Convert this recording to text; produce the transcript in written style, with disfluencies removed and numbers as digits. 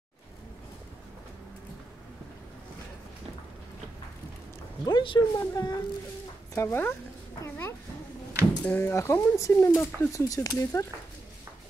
Bonjour, madame. Ça va? Ça va? A ka mundësi me ma plotësu qëtë letër?